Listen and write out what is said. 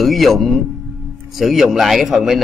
Sử dụng lại cái phần bên.